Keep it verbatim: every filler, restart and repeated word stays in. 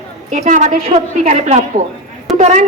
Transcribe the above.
এটা আমাদের সত্যিকারের প্রাপ্য। সুতরাং।